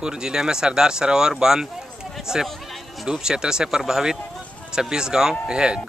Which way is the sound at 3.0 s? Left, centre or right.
Centre.